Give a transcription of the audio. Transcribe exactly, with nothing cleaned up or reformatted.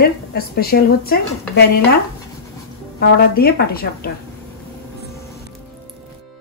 Special হচ্ছে vanilla powder দিয়ে পাটিসাপটা।